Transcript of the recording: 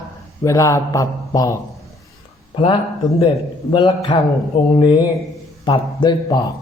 เวลาปัดปอก พระสมเด็จวัดระฆังองค์นี้ปัดด้วยปอก